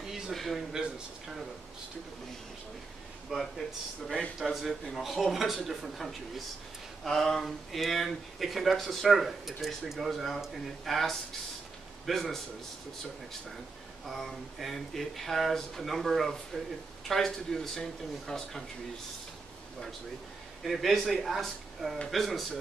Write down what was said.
Ease of Doing Business. It's kind of a stupid name usually, but it's the bank does it in a whole bunch of different countries. And it conducts a survey. It basically goes out and it asks businesses to a certain extent, and it has a number of, it tries to do the same thing across countries largely, and it basically asks businesses.